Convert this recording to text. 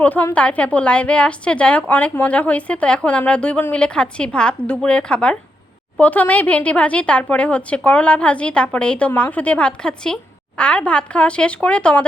প্রথম তারফি আপু লাইভে আসছে। যাই হোক, অনেক মজা হয়েছে। তো এখন আমরা দুই বোন মিলে খাচ্ছি ভাত, দুপুরের খাবার। প্রথমেই ভেন্ডি ভাজি, তারপরে হচ্ছে করলা ভাজি, তারপরে এই তো মাংস দিয়ে ভাত খাচ্ছি। আর ভাত খাওয়া শেষ করে তোমাদের।